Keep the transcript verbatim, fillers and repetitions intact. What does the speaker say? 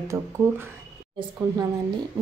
తొక్కు వేసుకుంటున్నానండి.